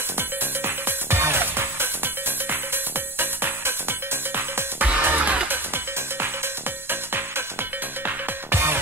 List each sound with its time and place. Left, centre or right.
0.7 s music: right
3.2 s music: right
5.0 s music: right
6.9 s music: right
8.5 s music: right